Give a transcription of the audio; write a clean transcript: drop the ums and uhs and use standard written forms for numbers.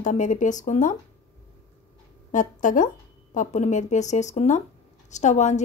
మెదిపేసుకుందాం. మెత్తగా పప్పును మెదిపేసేసుకున్నాం. Stove on.